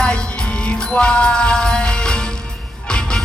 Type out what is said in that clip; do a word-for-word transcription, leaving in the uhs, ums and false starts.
ขี่ควาย